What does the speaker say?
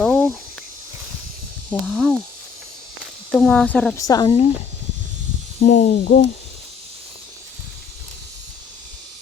Oh. Wow. Ito masarap sa ano, munggo.